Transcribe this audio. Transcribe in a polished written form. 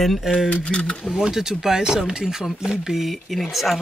And we wanted to buy something from eBay and it's